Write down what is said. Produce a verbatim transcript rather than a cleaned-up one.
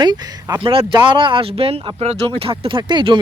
আপনারা যারা আসবেন, আপনারা জমি থাকতে থাকতে এই জমি।